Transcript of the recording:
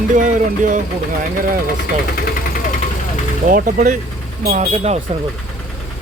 വണ്ടി പോയ ഒരു വണ്ടി പോയാൽ കൊടുക്കും, ഭയങ്കര റിസ്ക്കാണ്. കോട്ടപ്പടി മാർക്കറ്റിന്റെ അവസ്ഥ.